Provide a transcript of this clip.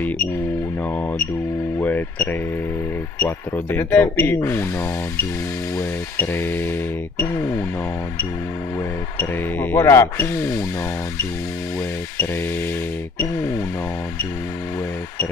1, 2, 3, 4 dentro. Tempi. 1, 2, 3, 1, 2, 3, Ancora. 1, 2, 3, 1, 2, 3.